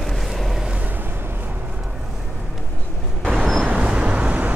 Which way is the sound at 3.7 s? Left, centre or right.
Right.